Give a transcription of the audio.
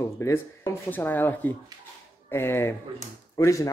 Novo, beleza? Vamos funcionar ela aqui. Original.